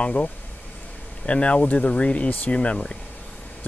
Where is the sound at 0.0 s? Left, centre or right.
Left.